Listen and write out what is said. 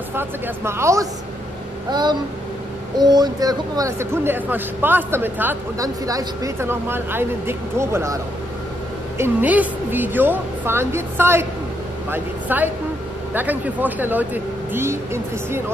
Das Fahrzeug erstmal aus. Und gucken wir mal, dass der Kunde erstmal Spaß damit hat und dann vielleicht später nochmal einen dicken Turbolader. Im nächsten Video fahren wir Zeiten, weil die Zeiten, da kann ich mir vorstellen, Leute, die interessieren euch.